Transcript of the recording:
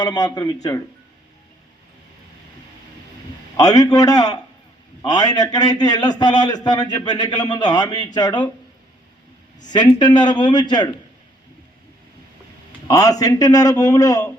మాత్రం ఇచ్చాడు. అవి కూడా ఆయన ఎక్కడైతే ఇళ్ల స్థలాలు ఇస్తానని చెప్పి ఎన్నికల ముందు హామీ ఇచ్చాడో సెంటున్నర భూమి ఇచ్చాడు. ఆ సెంటున్నర భూమిలో